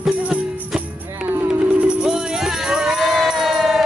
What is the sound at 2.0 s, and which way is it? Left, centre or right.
Music, centre.